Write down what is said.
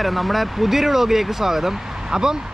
നമ്മുടെ പുതിയൊരു വ്ളോഗിലേക്ക് സ്വാഗതം. അപ്പം